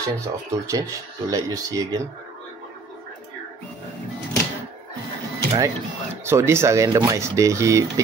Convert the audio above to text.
Of tool change to let you see again. Right, so these are randomized. He pick.